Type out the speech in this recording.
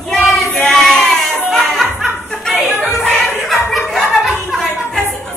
Yes. Yes. Yes.